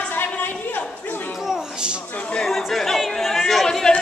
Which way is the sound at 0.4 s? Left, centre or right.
Left.